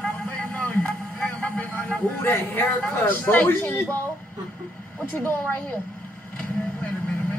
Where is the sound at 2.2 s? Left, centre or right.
Left.